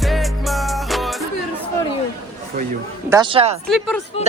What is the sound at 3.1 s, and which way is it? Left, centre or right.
Speech, centre.